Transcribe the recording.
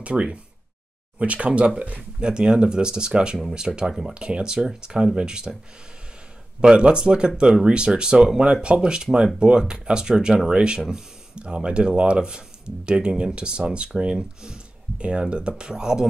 Three, which comes up at the end of this discussion when we start talking about cancer. It's kind of interesting. But let's look at the research. So when I published my book, Estrogeneration, I did a lot of digging into sunscreen and the problem.